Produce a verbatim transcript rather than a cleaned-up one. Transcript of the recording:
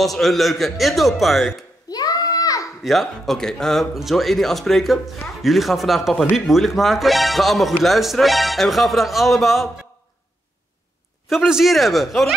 Was een leuke Indopark. Ja! Ja? Oké, uh, zo één ding afspreken. Jullie gaan vandaag papa niet moeilijk maken. We gaan allemaal goed luisteren. En we gaan vandaag allemaal veel plezier hebben. Gaan we dat